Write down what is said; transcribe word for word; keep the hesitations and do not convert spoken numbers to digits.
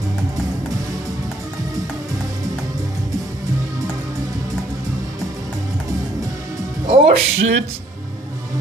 Oh shit!